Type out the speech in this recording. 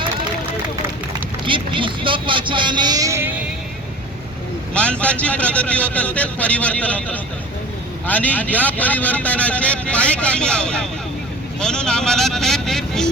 की पुस्तक वाचल्याने माणसाची प्रगती होत असते, परिवर्तन होत असते आणि या परिवर्तनाचे पाईक आम्ही आहोत, म्हणून आम्हाला ते.